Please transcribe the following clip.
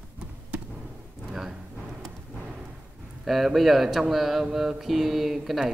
Rồi. Bây giờ trong khi cái này.